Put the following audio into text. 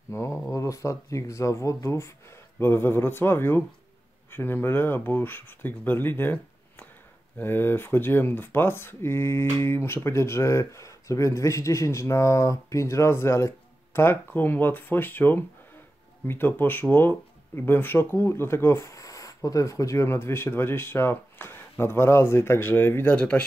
No, od ostatnich zawodów we Wrocławiu, się nie mylę, albo już w tych w Berlinie, wchodziłem w pas i muszę powiedzieć, że zrobiłem 210 na 5 razy, ale taką łatwością mi to poszło. Byłem w szoku, dlatego potem wchodziłem na 220 na 2 razy, także widać, że ta